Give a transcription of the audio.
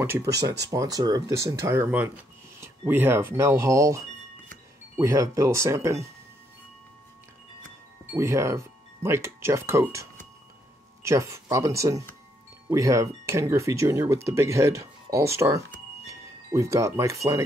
20% sponsor of this entire month. We have Mel Hall. We have Bill Sampen. We have Mike Jeffcoat, Jeff Robinson. We have Ken Griffey Jr. with the big head, All-Star. We've got Mike Flanagan.